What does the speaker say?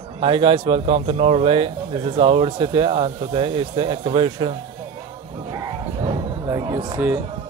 Hi guys, welcome to Norway. This is our city and today is the activation. Like you see.